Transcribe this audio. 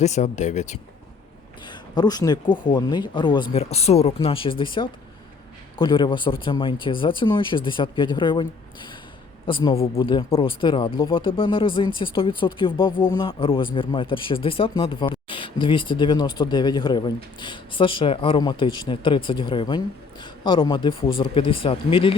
59. Рушник кухонний, розмір 40 на 60, кольори в асортименті за ціною 65 гривень. Знову буде простирадло в АТБ на резинці 100% бавовна, розмір 1,60 м на 2, 299 гривень. Саше ароматичне 30 гривень. Аромадифузор 50 мл.